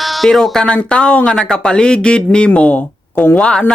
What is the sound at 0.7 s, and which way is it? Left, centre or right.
Speech, centre.